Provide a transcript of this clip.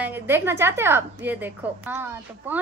देखना चाहते हो आप? ये देखो। हाँ तो।